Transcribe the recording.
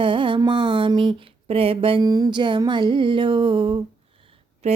മാമി പ്രപഞ്ചമല്ലോ.